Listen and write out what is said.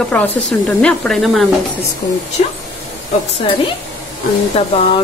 Process ఉంటుంది, అప్పుడైనా మనం వేసేసుకోవచ్చు. ఒకసారి అంత బాగా.